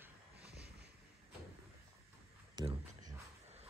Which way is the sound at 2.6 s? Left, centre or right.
Right.